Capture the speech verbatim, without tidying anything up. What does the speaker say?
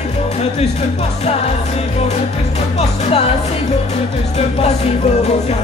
Het is de passievogel, het is de passievogel, het is de passievogel.